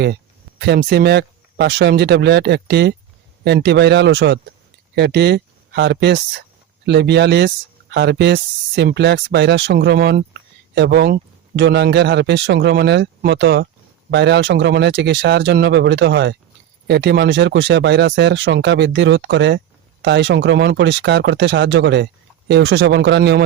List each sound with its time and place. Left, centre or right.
0.6 s speech: right